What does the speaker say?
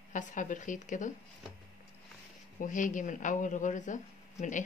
هسحب الخيط كده وهاجي من أول غرزة من آخر.